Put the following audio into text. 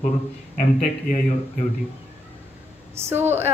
For MTech AIoT? So